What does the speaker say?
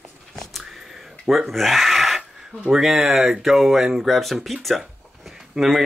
We're gonna go and grab some pizza. And then we're